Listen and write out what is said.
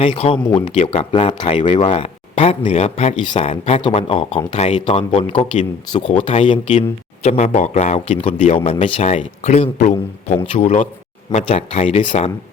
ให้ข้อมูลเกี่ยวกับลาบไทยไว้ว่า ภาคเหนือ ภาคอีสาน ภาคตะวันออกของไทยตอนบนก็กิน สุโขทัยยังกิน จะมาบอกลาวกินคนเดียวมันไม่ใช่ เครื่องปรุง ผงชูรส มาจากไทยด้วยซ้ำ